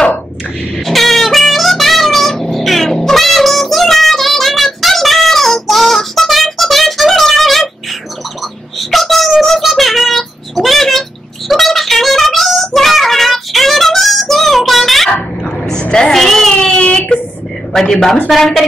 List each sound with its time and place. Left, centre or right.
0.8 s music: centre
8.7 s child singing: centre
15.4 s a sound: centre
17.7 s a woman's voice: centre